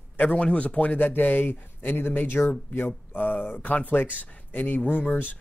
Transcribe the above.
Everyone who was appointed that day, any of the major conflicts, any rumors.